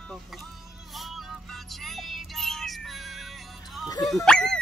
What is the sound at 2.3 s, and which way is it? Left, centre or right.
Speech, centre.